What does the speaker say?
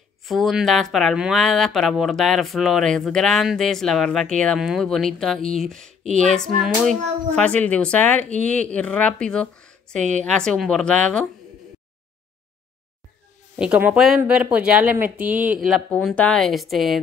Fundas para almohadas, para bordar flores grandes. La verdad que queda muy bonita y es muy fácil de usar y rápido se hace un bordado. Y como pueden ver, pues ya le metí la punta.